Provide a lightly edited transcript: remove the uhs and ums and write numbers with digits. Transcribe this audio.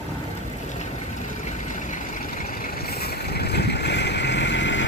(no speech)